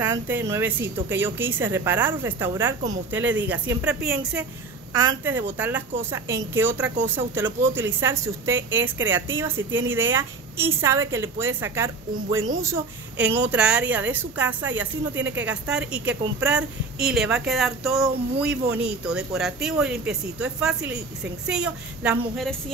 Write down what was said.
Nuevecito que yo quise reparar o restaurar, como usted le diga. Siempre piense antes de botar las cosas en qué otra cosa usted lo puede utilizar, si usted es creativa, si tiene idea y sabe que le puede sacar un buen uso en otra área de su casa, y así no tiene que gastar y que comprar, y le va a quedar todo muy bonito, decorativo y limpiecito. Es fácil y sencillo. Las mujeres